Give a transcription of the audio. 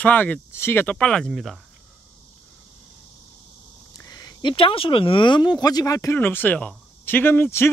수확 시기가 또 빨라집니다. 입장수를 너무 고집할 필요는 없어요. 지금.